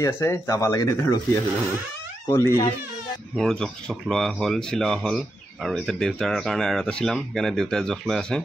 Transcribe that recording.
আছে, যাবা লাগে, দেউতা ৰখি আছে কলি। মোৰ জোখ চোখ লোৱা হ'ল, চিলোৱা হ'ল আৰু এতিয়া দেউতাৰ কাৰণে আৰু এটা চিলাম, সেইকাৰণে দেউতাই জোখ লৈ আছে।